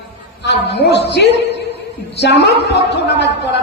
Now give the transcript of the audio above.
আর মসজিদ জামাতবদ্ধ নামাজ পড়ার।